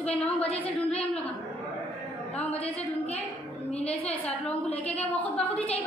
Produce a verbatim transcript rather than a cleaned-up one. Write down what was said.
सुबह नौ बजे से ढूंढ रहे हैं हम लोग। नौ बजे से ढूंढ के मिले से सात लोगों को लेके गए, वो खुद ब खुद ही चाहिए।